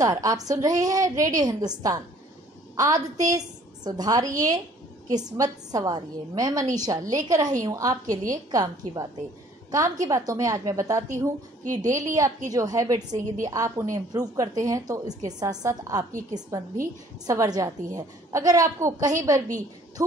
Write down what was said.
आप सुन रहे हैं रेडियो हिंदुस्तान। आदतें सुधारिए, किस्मत संवारिए। मैं मनीषा लेकर आई हूँ आपके लिए काम की बातें। काम की बातों में आज मैं बताती हूँ कि डेली आपकी जो हैबिट्स हैं, यदि आप उन्हें इम्प्रूव करते हैं तो इसके साथ साथ आपकी किस्मत भी संवर जाती है। अगर आपको कहीं पर भी थूक